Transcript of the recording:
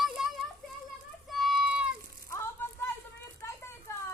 या या, सेल लागला सेल. अहो पण ताई, तुम्ही विकताय तरी का?